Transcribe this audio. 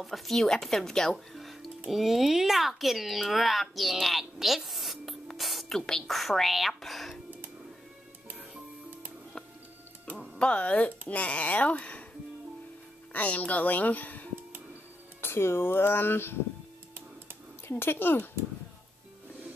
A few episodes ago, knocking, rocking at this stupid crap. But now I am going to continue.